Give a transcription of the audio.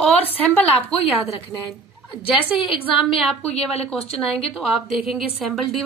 और सिंबल आपको याद रखना है। जैसे ही एग्जाम में आपको ये वाले क्वेश्चन आएंगे तो आप देखेंगे सिंबल।